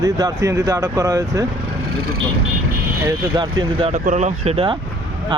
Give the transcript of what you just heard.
যার সিএনজিতে আটক করা হয়েছে, এই হচ্ছে যার সিএনজিতে আটক করালাম সেটা।